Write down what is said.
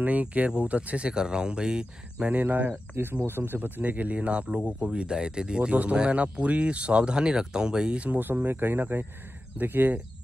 नहीं, केयर बहुत अच्छे से कर रहा हूँ भाई। मैंने ना इस मौसम से बचने के लिए ना आप लोगों को भी हिदायतें दी थी। और दोस्तों मैं ना पूरी सावधानी रखता हूँ भाई इस मौसम में। कहीं ना कहीं देखिए।